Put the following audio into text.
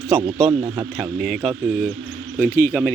สองต้นนะครับ แถวนี้ก็คือพื้นที่ก็ไม่